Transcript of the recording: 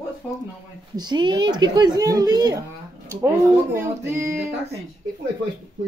Fogo não, mas... Gente, que coisinha linda. Oh, meu Deus. E como é que foi?